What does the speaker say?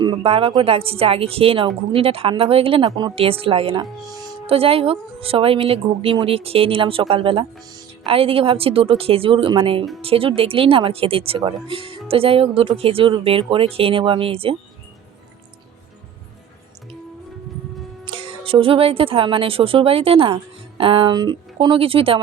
বারবার করে ডাকছি যে আগে খেয়ে নাও, ঘুগনিটা ঠান্ডা হয়ে গেলে না কোনো টেস্ট লাগে না। তো যাই হোক, সবাই মিলে ঘুগনি মুড়ি খেয়ে নিলাম সকালবেলা। আর এদিকে ভাবছি দুটো খেজুর, মানে খেজুর দেখলেই না আমার খেতে ইচ্ছে করে। তো যাই হোক, দুটো খেজুর বের করে খেয়ে নেবো আমি। এই যে শ্বশুরবাড়িতে মানে শ্বশুরবাড়িতে না কোনো কিছুই তেমন।